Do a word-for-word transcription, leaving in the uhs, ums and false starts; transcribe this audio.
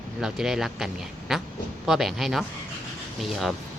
เราจะได้รักกันไงนะพ่อแบ่งให้เนาะ ไม่ยอม